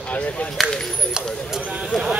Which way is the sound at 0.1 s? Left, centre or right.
Left.